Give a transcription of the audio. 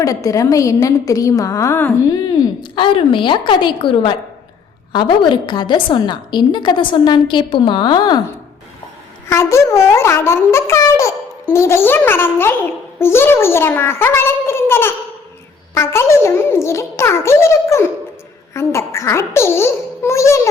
திறமை என்னன்னு தெரியுமா? அருமையா கதை கூறுவாள். அவ ஒரு கதை சொன்னா. என்ன கதை சொன்னான்னு கேட்போமா? அது ஓர் அடர்ந்த காடு. நிறைய மரங்கள் உயர உயரமாக வளர்ந்திருந்தன. பகலிலும் இருட்டாக இருக்கும். அந்த காட்டில் முயலும்.